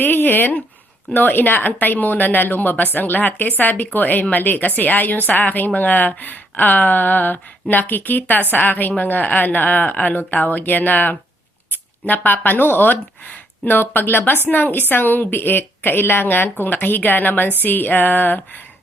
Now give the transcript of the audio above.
Sabihin, no, inaantay muna na lumabas ang lahat. Kaya sabi ko ay mali kasi ayon sa aking mga nakikita sa aking mga anong tawag yan na napapanood, no, paglabas ng isang biik, kailangan kung nakahiga naman si